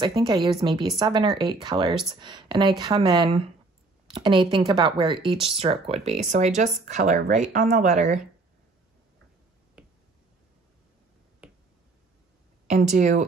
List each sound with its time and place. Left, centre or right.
0.0 s a woman's voice: centre
9.8 s finger snapping: centre
11.4 s finger snapping: centre
12.9 s speech: right